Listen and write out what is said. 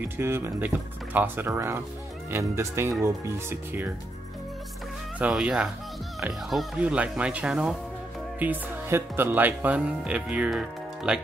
YouTube and they can toss it around, and this thing will be secure. So yeah, I hope you like my channel. Please hit the like button if you like.